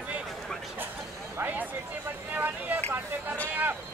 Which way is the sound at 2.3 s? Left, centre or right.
Right.